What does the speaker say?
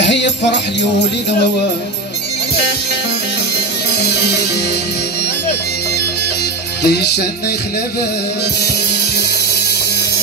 هي فرح اليولين هو ديشان يخلبه.